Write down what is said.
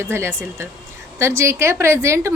झाले असेल तर. तर जे काय प्रेझेंट.